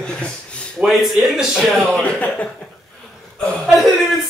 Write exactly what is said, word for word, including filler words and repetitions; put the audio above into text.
Waits in the shower. I didn't even.